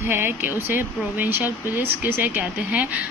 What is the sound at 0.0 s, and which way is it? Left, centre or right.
Speech, right.